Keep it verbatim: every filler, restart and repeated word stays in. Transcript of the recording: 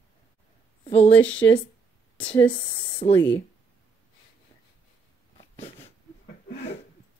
Felicitously.